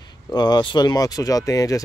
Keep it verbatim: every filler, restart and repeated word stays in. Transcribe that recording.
Swell marks हो जाते हैं, जैसे।